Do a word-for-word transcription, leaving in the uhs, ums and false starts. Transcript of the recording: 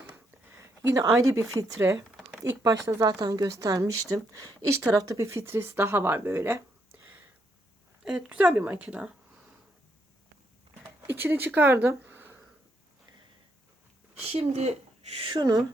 Yine ayrı bir filtre. İlk başta zaten göstermiştim. İç tarafta bir filtresi daha var böyle. Evet, güzel bir makine. İçini çıkardım. Şimdi şunu.